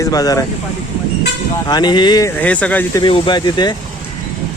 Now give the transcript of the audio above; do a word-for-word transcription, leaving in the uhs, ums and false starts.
हेच बाजार आहे. आणि हे हे सगळं जिथे मी उभा आहे तिथे.